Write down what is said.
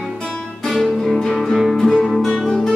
(no speech)